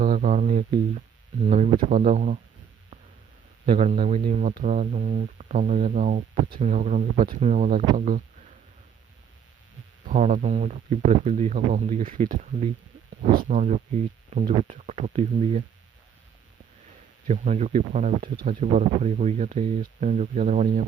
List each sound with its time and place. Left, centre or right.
0.0 s speech: right
3.7 s speech: right
10.1 s speech: right
17.2 s speech: right